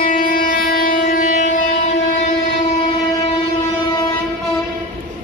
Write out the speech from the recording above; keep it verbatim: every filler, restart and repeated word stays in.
(no speech)